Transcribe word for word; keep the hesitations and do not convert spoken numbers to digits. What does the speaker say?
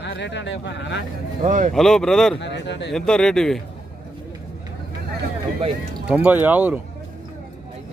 Hello brother, ఎంత rate ఇవి? తొంభై. యా ఊరు?